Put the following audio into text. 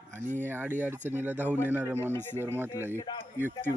आणि अडीअडचणीला धावून येणारा माणूस जर म्हटलं, युक्ती.